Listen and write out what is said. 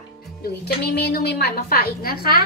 หลุยจะมีเมนูใหม่ๆมาฝากอีกนะคะ